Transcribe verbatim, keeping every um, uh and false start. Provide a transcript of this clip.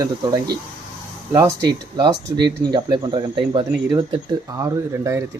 தொடங்கி last date last date நீங்கள் apply பண்ணுற டைம் பார்த்தீங்கன்னா இருபத்தெட்டு ஆறு ரெண்டாயிரத்தி.